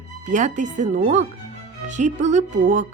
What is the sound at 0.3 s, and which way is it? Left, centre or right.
Speech, right.